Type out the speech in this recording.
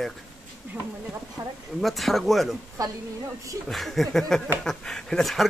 هما اللي غتحرق. ما تحرق والو. خليني هنا ومشي. لا تحرق.